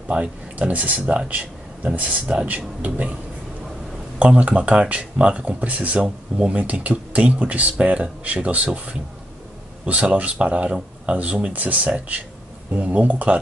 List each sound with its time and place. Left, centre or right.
0.1 s speech: right
4.2 s speech: right
6.0 s speech: centre
6.5 s speech: right
9.8 s speech: right